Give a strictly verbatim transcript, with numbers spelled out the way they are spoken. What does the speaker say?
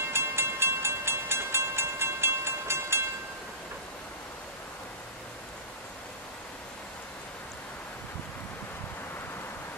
(no speech)